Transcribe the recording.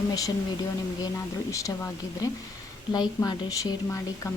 Information video ನಿಮಗೇನಾದರೂ ಇಷ್ಟವಾಗಿದ್ದರೆ like ಮಾಡಿರಿ, share ಮಾಡಿ, ಕಮೆಂಟ್.